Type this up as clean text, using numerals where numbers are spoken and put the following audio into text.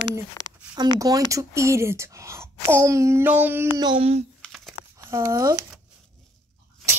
I'm going to eat it. Om nom nom. Huh?